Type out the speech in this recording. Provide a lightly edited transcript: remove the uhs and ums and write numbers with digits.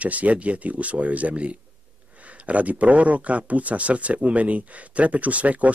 Će sjedjeti u svojoj zemlji. Radi proroka puca srce u meni, trepeću sve kosti.